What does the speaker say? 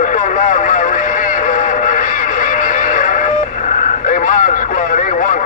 So loud my receiver. Hey, Mod Squad, A1.